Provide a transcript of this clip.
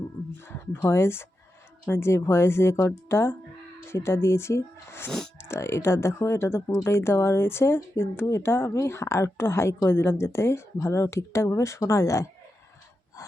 Voice, মানে যে voice রেকর্ডটা সেটা দিয়েছি। তা এটা দেখো, এটা তো পুরোটাই দেওয়া রয়েছে, কিন্তু এটা আমি আর একটু হাই করে দিলাম যাতে ভালো ঠিকঠাকভাবে শোনা যায়।